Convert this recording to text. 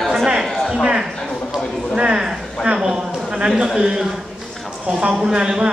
ครั้งแรกที่หน้า บออันนั้นก็คือ ขอความกรุณาเลยว่า